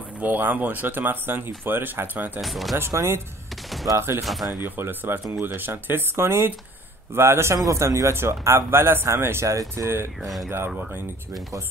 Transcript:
واقعا one shot، مخصوصا hip fire ش، حتما استفادهش کنید و خیلی خفنه دیگه. خلاصه براتون گذاشتم، تست کنید. و داشتم می‌گفتم دیگه بچه‌ها، اول از همه شرط در واقع اینه که بریم.